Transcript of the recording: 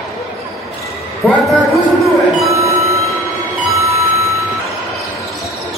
Quarta 2 su 2.